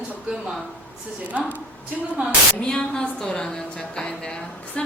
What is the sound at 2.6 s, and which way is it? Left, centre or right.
Speech, centre.